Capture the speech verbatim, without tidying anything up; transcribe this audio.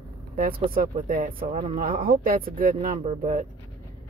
That's what's up with that. So I don't know. I hope that's a good number, but.